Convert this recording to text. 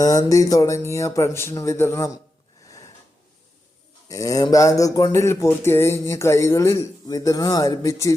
തീയതി തുടങ്ങിയ പെൻഷൻ വിതരണം ബാങ്ക് അക്കൗണ്ടിൽ പൂർത്തിയായി. ഇനി കൈകളിൽ വിതരണം.